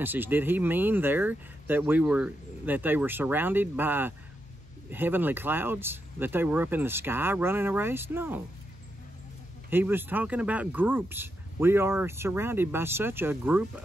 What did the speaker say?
Did he mean there that they were surrounded by heavenly clouds, that they were up in the sky running a race? No. He was talking about groups. We are surrounded by such a group.